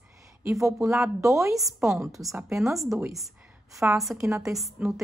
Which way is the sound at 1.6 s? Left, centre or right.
Centre.